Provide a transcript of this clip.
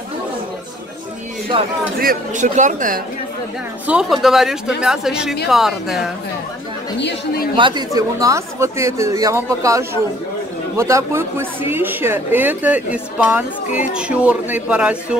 Так, где шикарное? Софа говорит, что мясо шикарное. Смотрите, у нас вот это, я вам покажу. Вот такой кусище, это испанский черный поросенок.